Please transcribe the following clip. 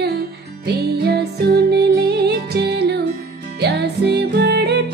पिया सुन ले चलो प्यास बढ़।